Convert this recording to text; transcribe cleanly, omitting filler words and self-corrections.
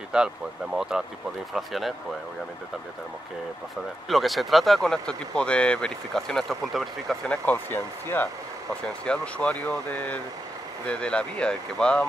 Y tal, pues vemos otro tipo de infracciones, pues obviamente también tenemos que proceder. Lo que se trata con este tipo de verificaciones, estos puntos de verificación, es concienciar al usuario de la vía, el que va.